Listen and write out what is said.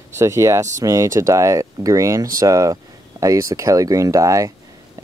So he asked me to dye it green, so I used the Kelly green dye.